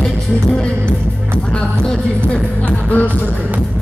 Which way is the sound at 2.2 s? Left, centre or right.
Left.